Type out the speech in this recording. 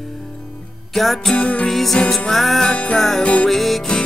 Got two reasons why I cry awake.